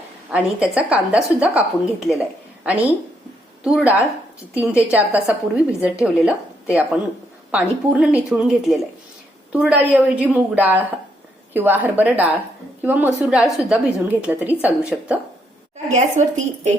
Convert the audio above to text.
आणि त्याचा कांदा सुद्धा कापून घेतलेला आहे आणि तूर डाळ 3 ते 4 तासापूर्वी भिजत ठेवलेलं, ते आपण पाणी पूर्ण निथळून घेतलेलं आहे. तूर डाळीऐवजी मूग डाळ किंवा हरभरा डाळ किंवा मसूर डाळ सुद्धा भिजून घेतलं तरी चालू शकतं. गॅसवरती एक